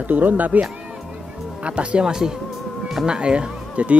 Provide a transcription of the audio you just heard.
Turun tapi atasnya masih kena ya. Jadi